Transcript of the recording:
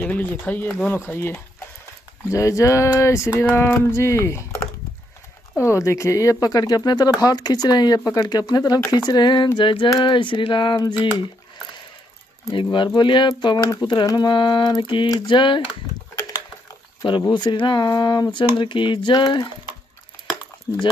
लीजिए, खाइए, दोनों खाइए। जय जय श्री राम जी। ओ देखिए, ये पकड़ के अपने तरफ हाथ खींच रहे हैं, ये पकड़ के अपने तरफ खींच रहे हैं। जय जय श्री राम जी। एक बार बोलिए पवन पुत्र हनुमान की जय, प्रभु श्री रामचंद्र की जय। जय।